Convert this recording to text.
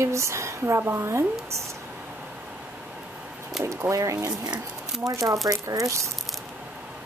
Rub-ons. Like glaring in here. More jawbreakers.